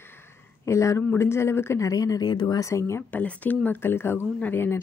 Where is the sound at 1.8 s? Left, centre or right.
Left.